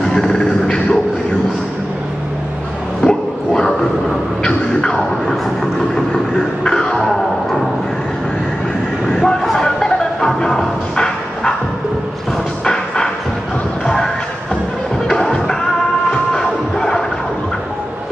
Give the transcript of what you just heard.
The energy of the youth. What will happen to the economy?